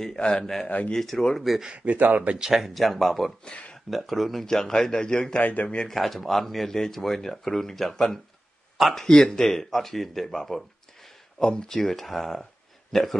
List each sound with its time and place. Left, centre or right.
0.2 s a man's voice: centre
0.7 s speech: left
0.9 s speech: centre
1.4 s speech: centre
1.7 s speech: right
2.3 s speech: centre
5.4 s speech: left
5.9 s speech: centre